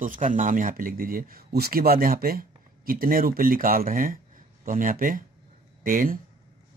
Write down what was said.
तो उसका नाम यहाँ पे लिख दीजिए। उसके बाद यहाँ पे कितने रुपए निकाल रहे हैं, तो हम यहाँ पे 10।